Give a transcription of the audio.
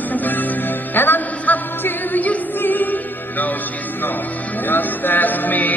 And I'm tough too, you see. No, she's not. Just ask me.